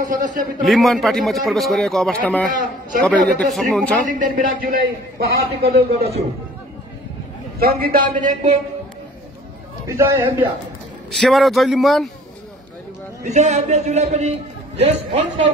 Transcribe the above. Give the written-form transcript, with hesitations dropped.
लिम्बुवान पार्टीमा चाहिँ प्रवेश गरिरहेको अवस्थामा तपाईँहरूले देख्न सक्नुहुन्छ। सङ्गीता मिनेको विजय हेम्बिया सेवा र जय लिम्बुवान। विजय हेम्बियाज्यूलाई पनि यस मञ्चमा।